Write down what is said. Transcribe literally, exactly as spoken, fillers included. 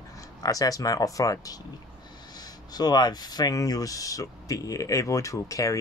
Assessment Authority. So I think you should be able to carry.